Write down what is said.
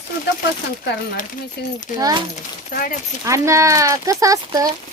सुद्धा पसंत करणार मिशिंग साड्या. आणि कसं असतं.